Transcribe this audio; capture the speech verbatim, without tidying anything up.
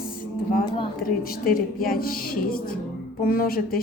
два, три, чотири, п'ять, шість. Помножити.